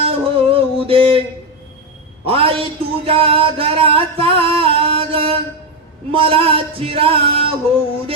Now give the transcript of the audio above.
होऊ दे, आई तुझ्या घराचा ग मला चिरा होऊ दे.